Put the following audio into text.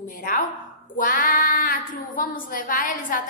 Numeral 4. Vamos levar eles até